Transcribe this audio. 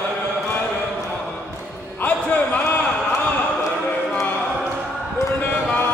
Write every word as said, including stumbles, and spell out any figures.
हर हर. आचमाला. पूर्ण.